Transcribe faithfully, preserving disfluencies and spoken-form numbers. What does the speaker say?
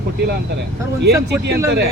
ಕೊಟ್ಟಿಲ್ಲ ಅಂತಾರೆ. ಏನ್ ಚೀಟಿ ಅಂತಾರೆ.